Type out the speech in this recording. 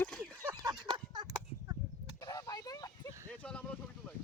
চল আমরা ছবি তুলাই।